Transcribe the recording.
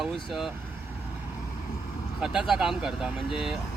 पाऊस खताचा काम करता, म्हणजे.